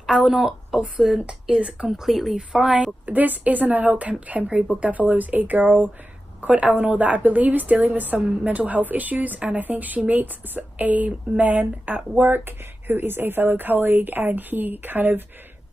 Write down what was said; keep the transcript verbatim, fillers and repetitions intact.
Eleanor Oliphant is Completely Fine. This is an adult contemporary book that follows a girl called Eleanor that I believe is dealing with some mental health issues, and I think she meets a man at work who is a fellow colleague, and he kind of